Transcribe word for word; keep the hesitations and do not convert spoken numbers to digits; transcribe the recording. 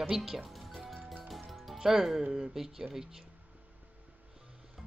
Picchia. Sì, picchia, picchia.